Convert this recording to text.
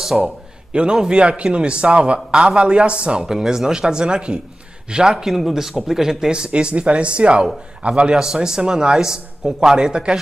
Só, eu não vi aqui no Me Salva avaliação, pelo menos não está dizendo aqui. Já aqui no Descomplica a gente tem esse diferencial, avaliações semanais com 40 questões.